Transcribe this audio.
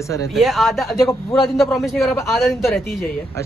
ये आधा देखो, पूरा दिन तो प्रॉमिस नहीं कर रहा, पर आधा दिन तो रहती ही चाहिए।